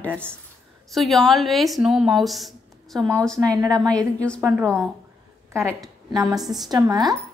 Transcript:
So you always know mouse. So மவுஸ்னால் என்னடாமா, எதுக்கு use பண்ணுறோம்? Correct, நம்ம சிஸ்டமை.